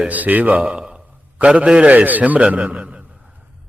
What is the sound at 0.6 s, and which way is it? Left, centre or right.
A man's voice, right.